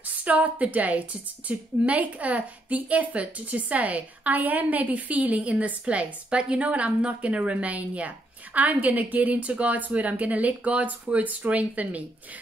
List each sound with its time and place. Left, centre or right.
0.0 s a woman's voice: right